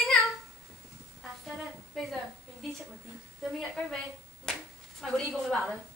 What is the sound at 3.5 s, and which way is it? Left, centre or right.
Speech, centre.